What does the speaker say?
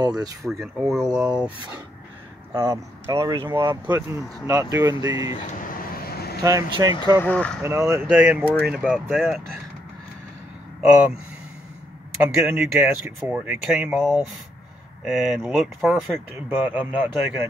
All this freaking oil off. The only reason why I'm not doing the timing chain cover and all that today and worrying about that, I'm getting a new gasket for it. It came off and looked perfect, but I'm not taking a